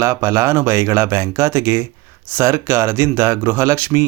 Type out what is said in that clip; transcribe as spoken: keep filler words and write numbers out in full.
ಫಲಾನುಭವಿಗಳ ಬ್ಯಾಂಕ್ ಖಾತೆಗೆ ಸರ್ಕಾರದಿಂದ ಗೃಹಲಕ್ಷ್ಮಿ.